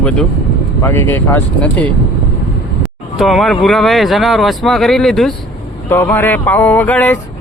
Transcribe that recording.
બધું, બાકી કંઈ ખાસ નથી. તો અમારે ભૂરાભાઈએ જનાવર વશમાં કરી લીધું છે. તો અમારે પાવો વગાડે છે.